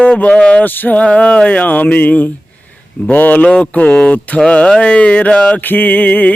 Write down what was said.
ভালোবাসায় আমি বলো কোথায় রাখি।